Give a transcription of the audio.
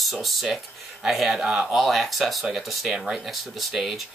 So sick. I had all access, so I got to stand right next to the stage.